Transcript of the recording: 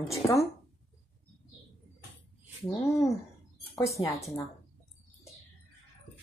Вкуснятина.